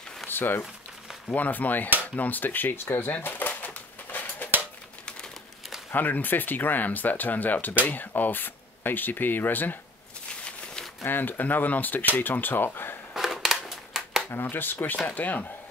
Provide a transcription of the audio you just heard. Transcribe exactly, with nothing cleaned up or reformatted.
So one of my non-stick sheets goes in. one hundred and fifty grams that turns out to be of H D P E resin, and another non-stick sheet on top, and I'll just squish that down.